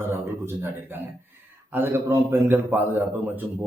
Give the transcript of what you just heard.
அவர்கள் குற்றம் சாட்டியிருக்காங்க. அதுக்கப்புறம் பெண்கள் பாதுகாப்பு மற்றும்